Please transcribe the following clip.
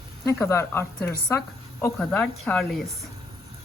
Ne kadar arttırırsak o kadar karlıyız.